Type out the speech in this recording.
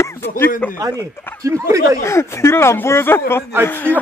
아니 뒷머리가 이게 뒤를 안 보여줘요. 아니.